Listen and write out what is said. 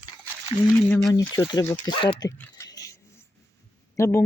Ні, нема нічого, треба писати. Або